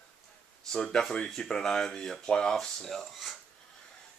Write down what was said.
So definitely keeping an eye on the playoffs. Yeah.